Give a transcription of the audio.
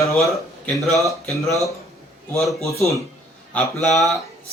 केंद्रावर पोचून आपला.